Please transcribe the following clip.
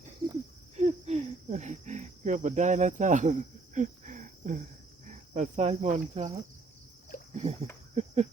เกือบบ่ได้แล้วเจ้า ป๋าสร้อยมนเจ้า